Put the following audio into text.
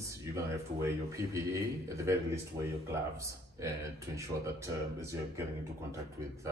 You're going to have to wear your PPE, at the very least wear your gloves, to ensure that as you're getting into contact with